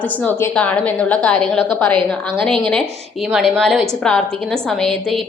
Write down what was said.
നോക്കിയാൽ കാണുമെന്നുള്ള കാര്യങ്ങളൊക്കെ പറയുന്നു. അങ്ങനെ ഇങ്ങനെ ഈ മണിമാല വെച്ച് പ്രാർത്ഥിക്കുന്ന സമയത്ത് ഈ